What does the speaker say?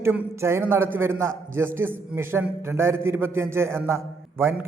China നടത്തിവരുന്ന justice mission 2025 എന്ന വൻ.